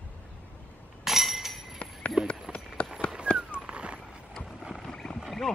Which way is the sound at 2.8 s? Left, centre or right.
Left.